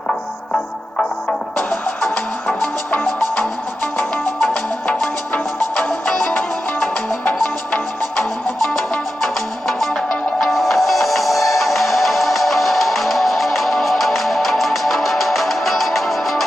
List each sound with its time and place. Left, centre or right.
0.1 s music: centre
2.5 s music: centre
3.1 s music: centre
5.9 s music: centre
9.2 s music: centre